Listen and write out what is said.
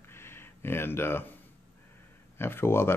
And after a while, that